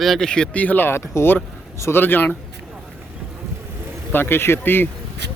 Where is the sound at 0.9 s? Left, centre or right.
Left.